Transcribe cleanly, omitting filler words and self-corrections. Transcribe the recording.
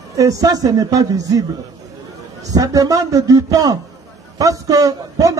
Et ça, ce n'est pas visible. Ça demande du temps. Parce que.